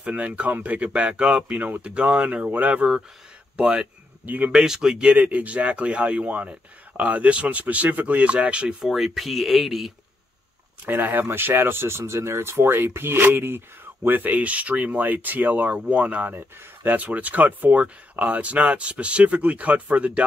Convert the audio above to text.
And then come pick it back up, you know, with the gun or whatever. But you can basically get it exactly how you want it. This one specifically is actually for a P80, and I have my Shadow Systems in there. It's for a P80 with a Streamlight TLR1 on it. That's what it's cut for. It's not specifically cut for the